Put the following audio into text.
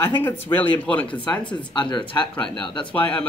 I think it's really important because science is under attack right now. That's why I'm